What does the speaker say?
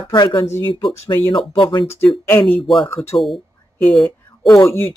Programs, if you've booked me, you're not bothering to do any work at all here, or you